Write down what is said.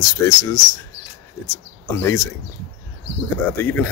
Spaces. It's amazing. Look at that. They even